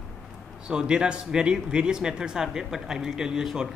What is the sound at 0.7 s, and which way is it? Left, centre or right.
Speech, centre.